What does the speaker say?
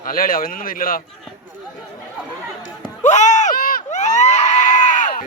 നല്ല കളി, അവിടെ നിന്നും വരില്ലടാ.